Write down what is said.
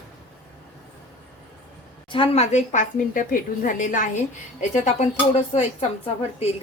छान माझं एक 5 मिनटं फेटून झालेलं आहे. याच्यात आपण थोडंसं एक चमचाभर तेल.